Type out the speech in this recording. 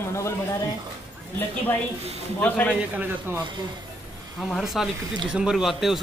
मनोबल बढ़ा रहे हैं। लकी भाई, बहुत मैं ये कहना चाहता हूँ आपको, हम हर साल 31 दिसंबर को आते हैं।